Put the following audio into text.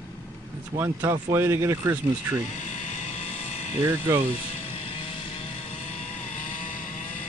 It's one tough way to get a Christmas tree. Here it goes.